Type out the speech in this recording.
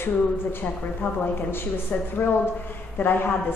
To the Czech Republic, and she was so thrilled that I had this.